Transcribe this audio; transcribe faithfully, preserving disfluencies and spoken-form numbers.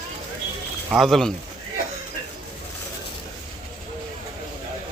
ఆదలుంది.